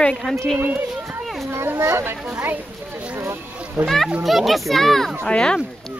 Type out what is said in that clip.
Egg hunting. Mama. Take us out. I am.